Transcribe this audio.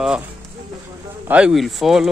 I will follow.